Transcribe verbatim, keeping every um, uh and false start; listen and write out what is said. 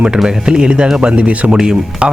Metre வேகத்தில் எளிதாக பந்து வீச முடியும்.